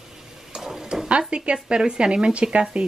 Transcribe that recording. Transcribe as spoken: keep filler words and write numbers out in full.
Así que espero y se animen, chicas, y